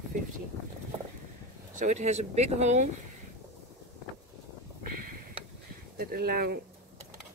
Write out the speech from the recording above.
50. So it has a big hole that allow.